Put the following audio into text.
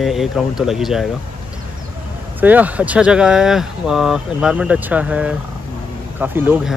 एक राउंड तो लग ही जाएगा। तो या अच्छा जगह है, एनवायरनमेंट अच्छा है, काफ़ी लोग हैं।